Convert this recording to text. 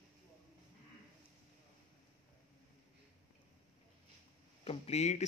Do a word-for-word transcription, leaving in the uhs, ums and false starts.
Complete.